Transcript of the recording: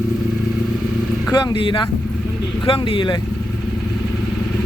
เครื่องดีนะ เครื่องดีเลย